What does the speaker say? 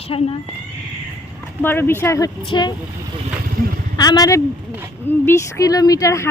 বিষয় না, বড় বিষয় হচ্ছে আমার 20 কিলোমিটার।